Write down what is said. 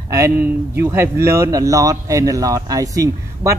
And you have learned a lot and a lot, I think. But